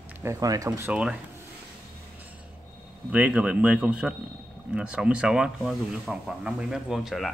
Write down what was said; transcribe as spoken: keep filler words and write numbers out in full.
Đây, con này thông số này, vê giê bảy mươi công suất là sáu mươi sáu oát, các bác dùng cho phòng khoảng năm mươi mét vuông trở lại.